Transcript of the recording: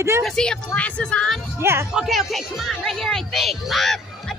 Does he have glasses on? Yeah. Okay, come on, right here, I think. Ah! I